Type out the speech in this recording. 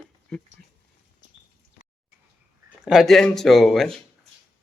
ಅಜೆಂಚೋ.